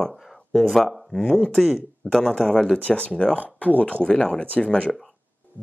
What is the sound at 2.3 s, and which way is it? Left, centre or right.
Speech, left.